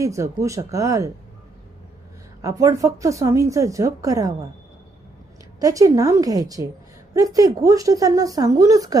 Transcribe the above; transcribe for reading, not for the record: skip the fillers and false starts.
जगू शकाल. आपण फक्त स्वामींचा जप करावा, त्याचे नाम घ्यायचे, प्रत्येक गोष्ट त्यांना सांगूनच.